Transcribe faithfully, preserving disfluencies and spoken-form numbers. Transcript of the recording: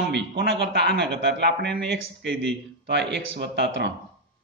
લાંબી કોના કરતા? આના કરતા, એટલે આપણે એને એક્સ કહી દઈએ. તો આ એક્સ વત્તા ત્રણ.